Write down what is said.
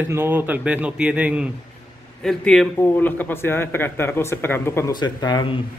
No, tal vez no tienen el tiempo o las capacidades para estarlos separando cuando se están